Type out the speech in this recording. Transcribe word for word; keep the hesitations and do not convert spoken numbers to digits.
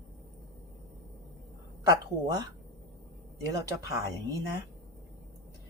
ตัดหัว เดี๋ยวเราจะผ่าอย่างนี้นะ